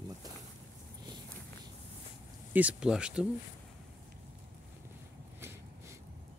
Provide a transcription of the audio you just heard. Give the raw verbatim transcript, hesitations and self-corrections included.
Изплащам.